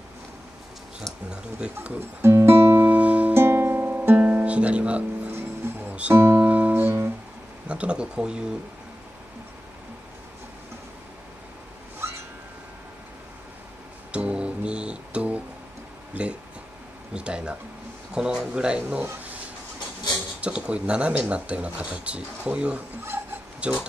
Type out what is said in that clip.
じゃあなるべく左はもうそう、なんとなくこういうドミドレみたいな、このぐらいのちょっとこういう斜めになったような形、こういう状態。